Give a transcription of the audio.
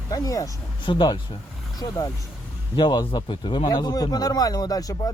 Конечно. Що далі? Що дальше? Я вас запитую, ви мене Я думаю, зупинили. По-нормальному дальше.